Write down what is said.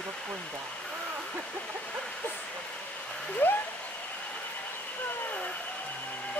色っぽいんだ。